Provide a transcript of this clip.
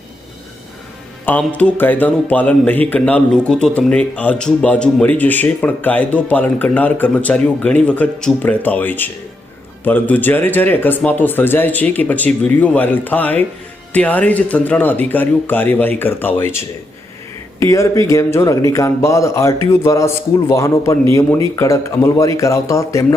આમ તો કાયદાનું પાલન નહીં કરનાર લોકો તો તમને આજુબાજુ મળી જશે, પણ કાયદો પાલન કરનાર કર્મચારીઓ ઘણી વખત ચૂપ રહેતા હોય છે. પરંતુ જ્યારે જ્યારે અકસ્માતો સર્જાય છે કે પછી વિડીયો વાયરલ થાય ત્યારે જ તંત્રના અધિકારીઓ કાર્યવાહી કરતા હોય છે. TRP game zone અગ્નિકાંડ બાદ આરટીઓ દ્વારા સ્કૂલ વાહનો પર નિયમોની કડક અમલવારી કરાવતા તેમના